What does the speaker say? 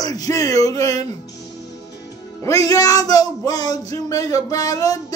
Children. We are the ones who make a better.